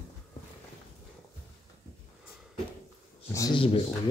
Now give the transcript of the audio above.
This is a bit weird.